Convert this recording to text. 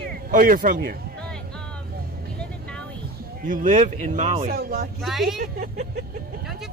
Oh, you're from here. But we live in Maui. You live in Maui. So lucky. Right? Don't you